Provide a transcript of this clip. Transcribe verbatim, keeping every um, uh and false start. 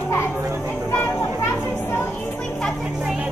Pets. In fact, rats are so easily kept and trained.